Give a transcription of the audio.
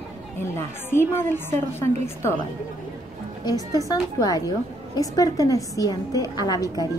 en la cima del Cerro San Cristóbal. Este santuario es perteneciente a la Vicaría.